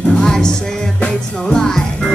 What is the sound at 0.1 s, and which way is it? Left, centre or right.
Music, centre.